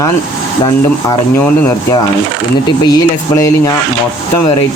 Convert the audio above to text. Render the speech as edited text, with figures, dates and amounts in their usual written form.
ഞാൻ രണ്ടും അറിഞ്ഞുകൊണ്ട് നിർത്തിയതാണ്. എന്നിട്ടിപ്പോൾ ഈ ലെറ്റ്സ് പ്ലേയിൽ ഞാൻ മൊത്തം വെറൈറ്റി.